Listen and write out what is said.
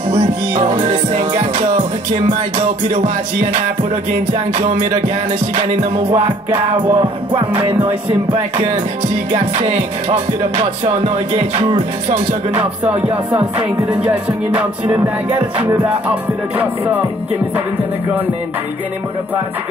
무기. 오늘의 생각도 긴 말도 필요하지 않아. 앞으로 긴장 좀 잃어가는 시간이 너무 아까워. 꽉 맨 너의 신발끈 지각생 엎드려 뻗쳐 너에게 줄 성적은 없어. 여선생들은 열정이 넘치는 날 가르치느라 엎드려졌어. 괜히 서른 잔을 건넨 뒤 괜히 물어봐.